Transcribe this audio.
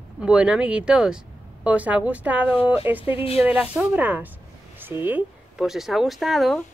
Bueno, amiguitos, ¿os ha gustado este vídeo de las obras? ¿Sí? Pues si os ha gustado,